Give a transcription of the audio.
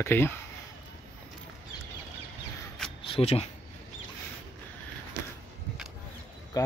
है ये, सोचो।